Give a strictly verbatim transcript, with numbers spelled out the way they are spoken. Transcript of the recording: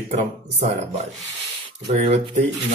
വിക്രം സാരാഭായ്. അപ്പൊ എഴുപത്തി.